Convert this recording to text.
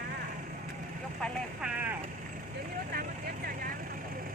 ยกไปเลยค่ะ เดี๋ยวมีรถตามมาเก็บจ้ะยายไม่ต้อง